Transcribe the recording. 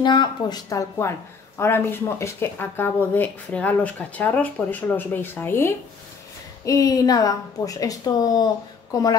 Pues tal cual. Ahora mismo es que acabo de fregar los cacharros, por eso los veis ahí. Y nada, pues esto, como la